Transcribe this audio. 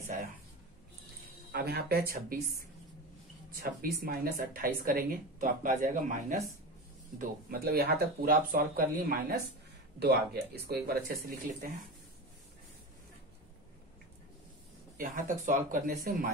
आया। अब यहाँ पे है 26, 26 माइनस 28 करेंगे तो आपका आ जाएगा -2, मतलब यहाँ तक पूरा आप सॉल्व कर लिए, -2 आ गया। इसको एक बार अच्छे से लिख लेते हैं। यहाँ तक सॉल्व करने से।